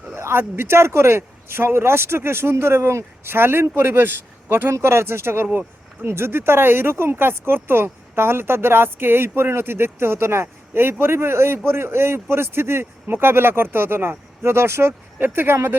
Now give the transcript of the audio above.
বিচার করে রাষ্ট্রকে সুন্দর এবং শালীন পরিবেশ গঠন করার চেষ্টা করব। যদি তারা এইরকম কাজ করত তাহলে তাদের আজকে এই পরিণতি দেখতে হতো না, এই পরিস্থিতি মোকাবেলা করতে হতো না। প্রিয় দর্শক, এর থেকে আমাদের।